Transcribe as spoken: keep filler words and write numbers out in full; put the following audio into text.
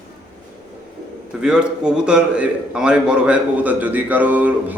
তো ভিউয়ার্স, কবুতর, আমার এই বড় ভাইয়ের কবুতর যদি কারোর।